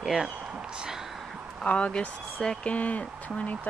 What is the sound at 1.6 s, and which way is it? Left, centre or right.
Speech, left.